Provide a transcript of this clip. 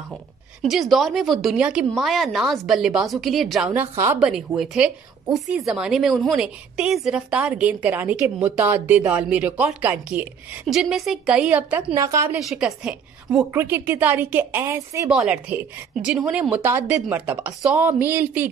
हो। जिस दौर में वो दुनिया के माया नाज बल्लेबाजों के लिए डरावना ख्वाब बने हुए थे, उसी जमाने में उन्होंने तेज रफ्तार गेंद कराने के मुतअद्दिद आलमी रिकॉर्ड कायम किए, जिनमें से कई अब तक नाकाबिले शिकस्त हैं। वो क्रिकेट की तारीख के ऐसे बॉलर थे जिन्होंने मुतअद्दिद मर्तबा 100 मील फी।